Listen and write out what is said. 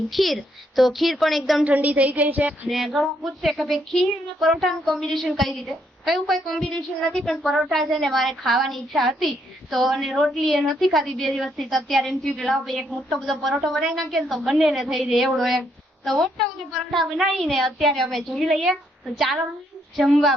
ખીર. તો ખીર પણ એકદમ ઠંડી થઈ ગઈ છે. અને ઘણું પૂછશે કે ભાઈ, ખીર અને પરોઠાનું કોમ્બિનેશન કઈ રીતે? કયું કોઈ કોમ્બિનેશન નથી, પણ પરોઠા છે ને મારે ખાવાની ઈચ્છા હતી તો, અને રોટલી એ નથી ખાધી 2 દિવસથી, તો અત્યારે એમ થયું કે લાવો ભાઈ, એક મોટો બધો પરોઠો બનાવી નાખીએ ને તો બંનેને થઈ જાય એવડો એમ. તો મોટો બધો પરોઠા બનાવીને અત્યારે અમે જમી લઈએ. તો ચાલો જમવા.